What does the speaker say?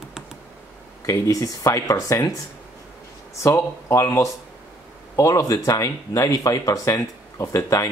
Okay, this is 5%. So almost all of the time, 95% of the time,